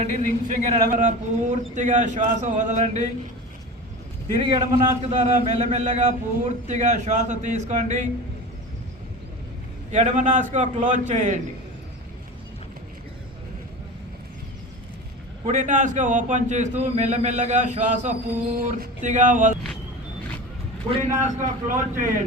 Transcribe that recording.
Ring finger ఎడమ పూర్తిగా శ్వాస వదలండి. తిరిగి ఎడమ నాసిక ద్వారా మెల్లమెల్లగా పూర్తిగా శ్వాస తీసుకోండి. ఎడమ నాసిక క్లోజ్ చేయండి. కుడి నాసిక ఓపెన్ చేస్తూ మెల్లమెల్లగా శ్వాస పూర్తిగా కుడి నాసిక క్లోజ్ చేయండి.